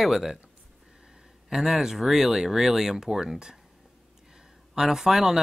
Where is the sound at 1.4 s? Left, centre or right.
Centre.